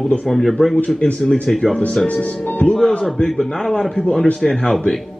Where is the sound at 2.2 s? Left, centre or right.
Left.